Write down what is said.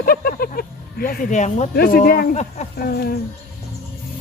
เดี๋ยวสีแดงหมด เดี๋ยวสีแดงเออ